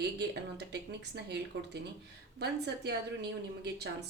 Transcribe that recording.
ಹೇಗೆ ಅನ್ನುವಂಥ ಟೆಕ್ನಿಕ್ಸ್ನ ಹೇಳ್ಕೊಡ್ತೀನಿ. ಒಂದು ಸತಿ ಆದರೂ ನೀವು ನಿಮಗೆ ಚಾನ್ಸ್.